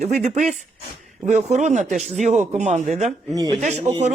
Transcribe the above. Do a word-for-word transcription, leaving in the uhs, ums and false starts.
Ви Д П С? Ви охорона теж з його команди, да? Ви Ні, ні, ні. теж охорона?